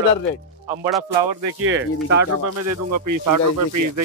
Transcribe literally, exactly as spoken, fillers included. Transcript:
Rate. अम्बड़ा flower देखिए, साठ रुपए में दे दूंगा पीस, साठ रुपए पीस।